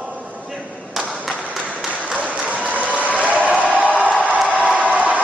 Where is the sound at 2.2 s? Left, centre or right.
Right.